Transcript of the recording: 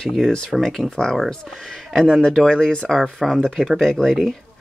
To use for making flowers. And then the doilies are from the Paper Bag Lady.